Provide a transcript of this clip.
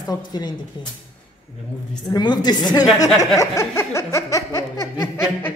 Stopped feeling the pain. Remove this. Remove this thing.